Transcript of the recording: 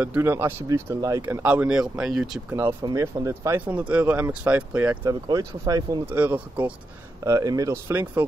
Doe dan alsjeblieft een like en abonneer op mijn YouTube kanaal voor meer van dit €500 MX-5 project. Heb ik ooit voor €500 gekocht. Inmiddels flink veel.